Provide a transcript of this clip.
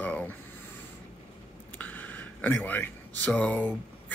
So anyway, so